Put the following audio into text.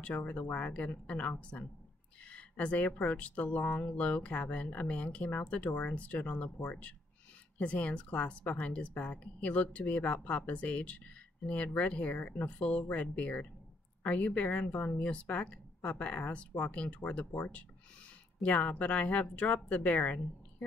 Over the wagon and oxen. As they approached the long, low cabin, a man came out the door and stood on the porch, his hands clasped behind his back. He looked to be about Papa's age, and he had red hair and a full red beard. "Are you Baron von Musbach?" Papa asked, walking toward the porch. "Yeah, but I have dropped the Baron.